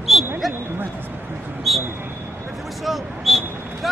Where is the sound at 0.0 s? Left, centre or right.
Centre.